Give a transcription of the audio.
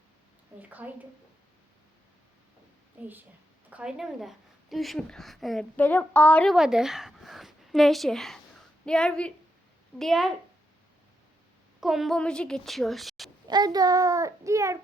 Ay, kaydım. Neyse. Kaydım da. Benim ağrımadı. Neyse. Diğer kombomuzu geçiyoruz. Ya da diğer.